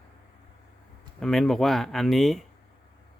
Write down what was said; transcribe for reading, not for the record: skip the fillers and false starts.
คอมเมนต์บอกว่าอันนี้